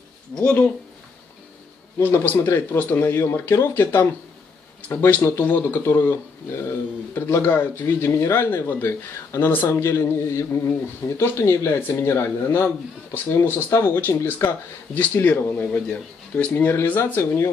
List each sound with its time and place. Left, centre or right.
0.3 s speech: centre
2.0 s speech: left
5.2 s speech: left
9.5 s speech: left
9.8 s speech: left; by 16.6 s centre
16.6 s speech: left